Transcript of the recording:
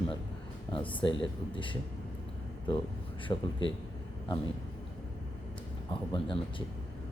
সেলের উদ্দেশ্যে। তো সকলকে আমি আহ্বান জানাচ্ছি।